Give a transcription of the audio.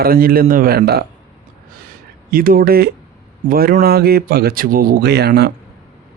പറഞ്ഞില്ലെന്ന് വേണ്ട. ഇതോടെ വരുണാകെ പകച്ചു പോവുകയാണ്.